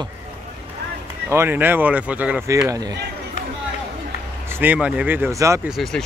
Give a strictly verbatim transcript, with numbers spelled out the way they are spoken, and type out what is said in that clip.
Oni ne vole fotografiranje, snimanje video zapisa i slično.